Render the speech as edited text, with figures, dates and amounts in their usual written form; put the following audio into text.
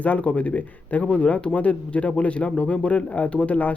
Result কবে দেবে? দেখো বন্ধুরা, তোমাদের যেটা বলেছিলাম নভেম্বরের তোমাদের লাস্ট।